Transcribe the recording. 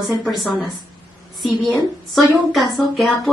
Personas. Si bien soy un caso que ha